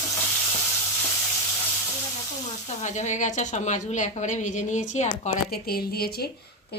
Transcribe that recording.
এবার দেখো মাছটা ভাজা হয়ে গেছে, সব মাছগুলো একেবারে ভেজে নিয়েছি। আর কড়াতে তেল দিয়েছি।